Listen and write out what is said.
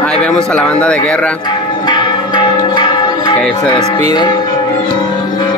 Ahí vemos a la banda de guerra que se despide.